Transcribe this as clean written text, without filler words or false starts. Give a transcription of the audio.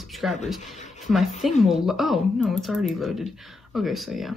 Subscribers. If my thing will, oh no, it's already loaded. Okay, so yeah.